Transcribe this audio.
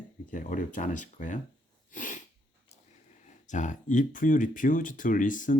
이렇게 어렵지 않으실 거예요. 자, if you refuse to listen.